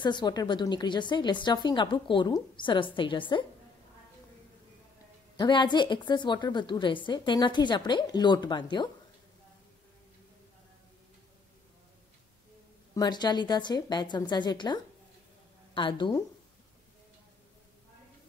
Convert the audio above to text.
Access water બધું નીકળી જશે એટલે સ્ટફિંગ આપણું કોરું સરસ થઈ જશે. હવે આજે એક્સેસ વોટર બધું રહેશે તેનાથી જ આપણે લોટ બાંધ્યો. મરચાં લીધા છે 2 ચમચા જેટલા, આદુ.